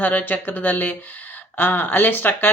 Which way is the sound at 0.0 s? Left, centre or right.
Left.